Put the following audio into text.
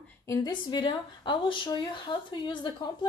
In this video, I will show you how to use the complex.